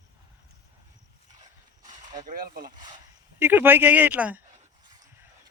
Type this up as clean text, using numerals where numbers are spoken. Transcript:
ఎక్కడ కలపాల? ఇక్కడ పైకి ఎగే ఇట్లా.